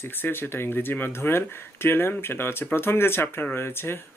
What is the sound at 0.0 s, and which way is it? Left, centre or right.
Speech, left.